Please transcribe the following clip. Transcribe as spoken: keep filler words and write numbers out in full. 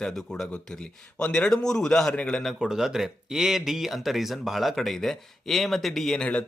ಅದು ಕೂಡ ಗೊತ್ತಿರಲಿ. ಒಂದೆರಡು ಮೂರು ಉದಾಹರಣೆಗಳನ್ನು ಕೊಡೋದಾದ್ರೆ, ಎ ಡಿ ಅಂತ ರೀಸನ್ ಬಹಳ ಕಡೆ ಇದೆ. ಎ ಮತ್ತೆ ಡಿ ಏನು ಹೇಳುತ್ತೆ?